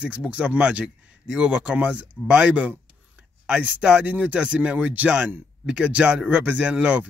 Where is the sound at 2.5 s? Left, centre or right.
Right.